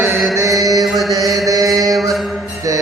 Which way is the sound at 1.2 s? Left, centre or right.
Right.